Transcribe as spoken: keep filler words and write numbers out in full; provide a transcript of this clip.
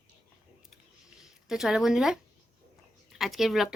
তো চলো বন্ধুরা, আজকের ব্লগটা।